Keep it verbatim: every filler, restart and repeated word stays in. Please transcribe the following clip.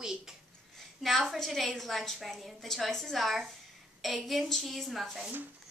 Week. Now for today's lunch menu. The choices are egg and cheese muffin,